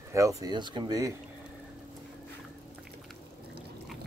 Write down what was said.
Healthy as can be.